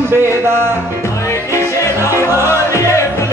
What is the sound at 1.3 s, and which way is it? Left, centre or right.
Music, left.